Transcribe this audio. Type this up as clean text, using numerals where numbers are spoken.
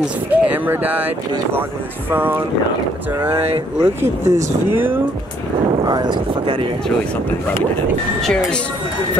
His camera died. He's vlogging with his phone. It's alright. Look at this view. Alright, let's get the fuck out of here. It's really something. Glad we did it. Cheers.